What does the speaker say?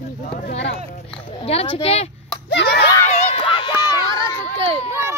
11 छक्के। 12 छक्के।